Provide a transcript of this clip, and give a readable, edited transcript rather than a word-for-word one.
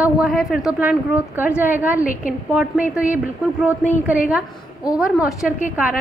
हुआ है फिर तो प्लांट ग्रोथ कर जाएगा, लेकिन पॉट में तो ये बिल्कुल ग्रोथ नहीं करेगा। ओवर मॉइस्चर के कारण।